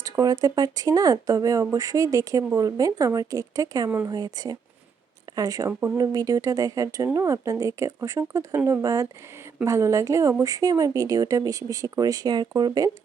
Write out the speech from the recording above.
করাতে পারছি না, তবে অবশ্যই দেখে বলবেন আমার কেকটা কেমন হয়েছে। আর সম্পূর্ণ ভিডিওটা দেখার জন্য আপনাদেরকে অসংখ্য ধন্যবাদ। ভালো লাগলে অবশ্যই আমার ভিডিওটা বেশি বেশি করে শেয়ার করবেন।